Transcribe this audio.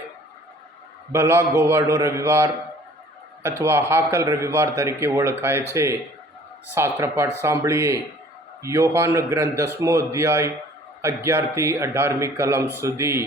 ભલા ગોવાળનો રવિવાર અથવા હાકલ રવિવાર તરીકે ઓળખાય છે. શાસ્ત્રપાઠ સાંભળીએ. યોહાન ગ્રંથ, 10મો અધ્યાય, 11થી 18મી કલમ સુધી.